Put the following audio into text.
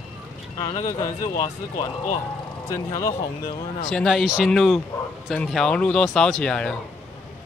啊，那个可能是瓦斯管，哇，整条都红的，现在一心路整条路都烧起来了。